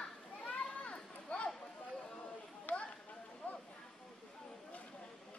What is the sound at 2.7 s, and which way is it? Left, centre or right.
Chatter, left.